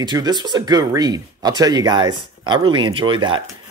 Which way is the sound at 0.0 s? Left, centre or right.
Centre.